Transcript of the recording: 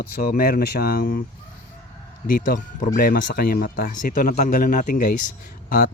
So meron na siyang dito problema sa kanyang mata. So ito natanggal na natin guys at